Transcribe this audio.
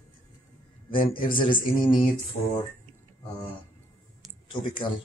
Then if there is any need for topical.